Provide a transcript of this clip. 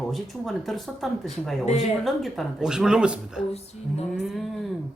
50 중반에 들어섰다는 뜻인가요? 네. 50을 넘겼다는 뜻인가요? 50을 넘었습니다. 50 넘었습니다.